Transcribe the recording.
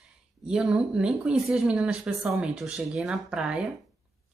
E eu nem conhecia as meninas pessoalmente. Eu cheguei na praia.